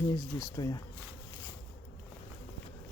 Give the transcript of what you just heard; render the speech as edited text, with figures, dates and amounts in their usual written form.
Гнізді стоять.